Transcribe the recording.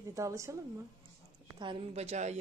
Vedalaşalım mı? Tanemin bacağı.